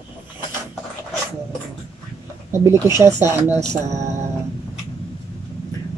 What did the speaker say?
So, nabili ko siya sa ano, sa